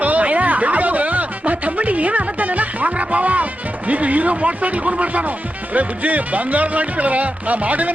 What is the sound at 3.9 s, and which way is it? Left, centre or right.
Speech, right.